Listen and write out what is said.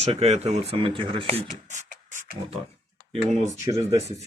Шикаєте оцим антиграфіті. Отак. І воно через 10